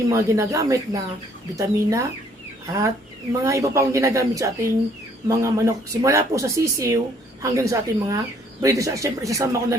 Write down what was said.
Mga ginagamit na bitamina at mga iba pang ginagamit sa ating mga manok. Simula po sa sisiw hanggang sa ating mga breeders. At syempre, isasama ko na